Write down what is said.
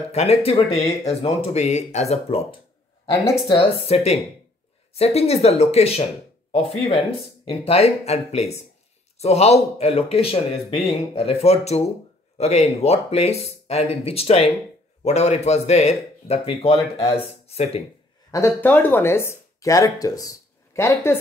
Connectivity is known to be as a plot. And next is setting. Setting is the location of events in time and place. So how a location is being referred to, okay, in what place and in which time, whatever it was there, that we call it as setting. And the third one is characters. Characters.